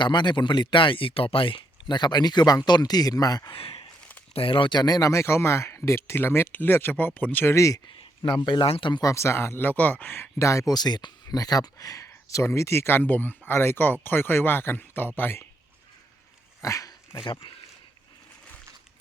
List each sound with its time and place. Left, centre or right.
0.0 s speech: left
4.5 s speech: left
5.2 s speech: left
7.5 s speech: left
8.2 s speech: left
9.0 s speech: left
10.4 s speech: left
10.8 s speech: left
12.0 s speech: left
16.6 s dog: left